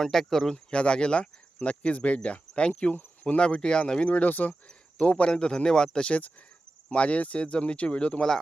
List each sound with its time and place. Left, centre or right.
0.0 s speech: centre
6.1 s speech: left